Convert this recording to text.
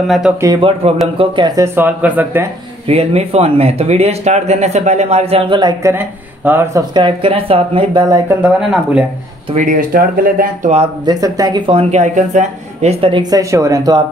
है तो keyboard problem को कैसे सॉल्व कर सकते हैं Realme phone में। तो वीडियो स्टार्ट करने से पहले हमारे चैनल को लाइक करें और सब्सक्राइब करें, साथ में ही बेल आइकन दबाना ना भूलें। तो वीडियो स्टार्ट कर लेते हैं। तो आप देख सकते हैं कि फ़ोन के आइकन्स हैं इस तरीके से शो हो रहे हैं। तो आप